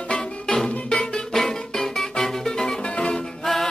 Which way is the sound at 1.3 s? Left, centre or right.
Centre.